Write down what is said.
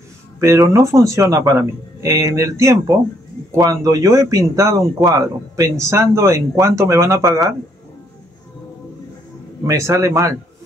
Pero no funciona para mí. En el tiempo, cuando yo he pintado un cuadro pensando en cuánto me van a pagar, me sale mal.